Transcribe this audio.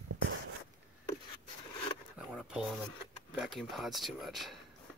I don't want to pull on the vacuum pods too much.